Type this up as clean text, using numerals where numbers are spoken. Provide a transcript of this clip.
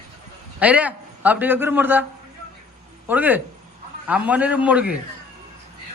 അയ്യേ, അപ്പടിക്കൊരു ഉമ്മ കൊടുത്താ കൊടുക്ക്, അമ്മോനൊരു ഉമ്മ കൊടുക്ക്.